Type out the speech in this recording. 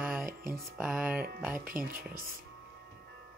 Inspired by Pinterest.